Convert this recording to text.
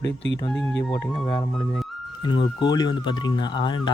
அப்படியே தூக்கிட்டு வந்து இங்கேயே போட்டிங்கன்னா வேலை முடிஞ்சது. எனக்கு ஒரு கோழி வந்து பார்த்துட்டிங்கன்னா ஆனண்ட்.